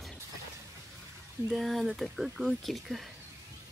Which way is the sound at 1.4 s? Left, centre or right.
Centre.